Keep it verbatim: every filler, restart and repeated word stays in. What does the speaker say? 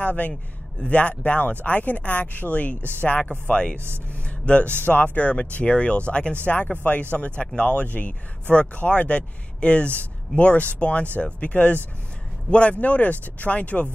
Having that balance, I can actually sacrifice the softer materials. I can sacrifice some of the technology for a car that is more responsive, because what I've noticed trying to